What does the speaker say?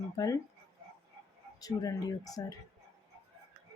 Temple చూడండి ఒకసారి.